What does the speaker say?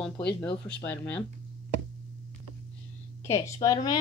Please move for Spider-Man. Okay, Spider-Man.